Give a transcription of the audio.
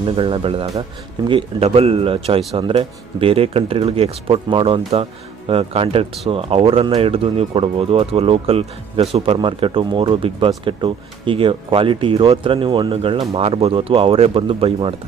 ಹಣ್ಣುಗಳನ್ನ ಬೆಳೆದಾಗ ನಿಮಗೆ ಡಬಲ್ ಚಾಯ್ಸ್, ಅಂದರೆ ಬೇರೆ ಕಂಟ್ರಿಗಳಿಗೆ ಎಕ್ಸ್ಪೋರ್ಟ್ ಮಾಡುವಂಥ ಕಾಂಟ್ಯಾಕ್ಟ್ಸು ಅವರನ್ನು ಹಿಡಿದು ನೀವು ಕೊಡ್ಬೋದು, ಅಥವಾ ಲೋಕಲ್ ಈಗ ಸೂಪರ್ ಮಾರ್ಕೆಟು, ಮೋರು, ಬಿಗ್ ಬಾಸ್ಕೆಟು, ಹೀಗೆ ಕ್ವಾಲಿಟಿ ಇರೋ ಹತ್ರ ನೀವು ಹಣ್ಣುಗಳನ್ನ ಮಾರ್ಬೋದು, ಅಥವಾ ಅವರೇ ಬಂದು ಬೈ ಮಾಡ್ತಾರೆ.